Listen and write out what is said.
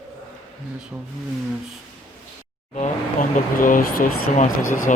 Neresi olduğunu bilmiyoruz. 19 Ağustos Cumartesi.